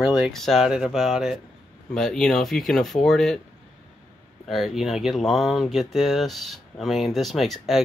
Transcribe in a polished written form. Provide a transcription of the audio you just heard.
Really excited about it. But, you know, if you can afford it, or, you know, get a loan, get this. I mean, this makes